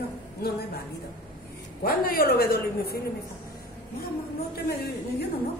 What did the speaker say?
Non è valido. Quando io lo vedo lì, mio figlio mi fa: mamma, no, te me... Io non ho.